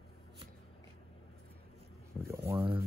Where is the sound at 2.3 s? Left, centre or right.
Centre.